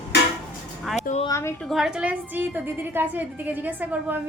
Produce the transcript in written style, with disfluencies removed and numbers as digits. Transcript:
আর তো আমি একটু ঘরে চলে এসেছি, তো দিদির কাছে, দিদিকে জিজ্ঞাসা করবো আমি।